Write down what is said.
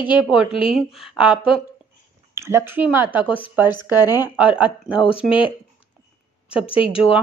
ये पोटली आप लक्ष्मी माता को स्पर्श करें और उसमें सबसे जो।